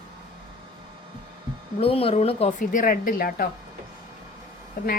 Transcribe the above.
Blue, maroon, coffee. ഇത് red ഇല്ല കേട്ടോ.